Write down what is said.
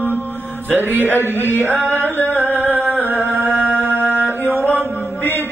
فبأي آلاء ربكما.